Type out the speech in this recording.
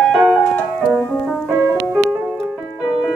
(no speech)